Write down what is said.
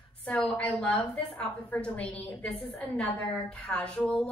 So I love this outfit for Delainey. This is another casual